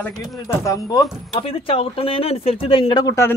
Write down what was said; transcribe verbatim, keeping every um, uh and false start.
സംഭവം. അപ്പൊ ഇത് ചവിട്ടണേനനുസരിച്ച് ഇത് എങ്ങടെ കുട്ടാ.